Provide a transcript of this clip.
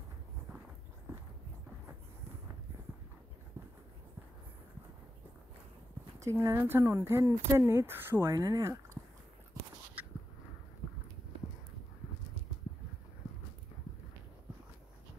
จริงแล้วถนนเส้นนี้สวยนะเนี่ย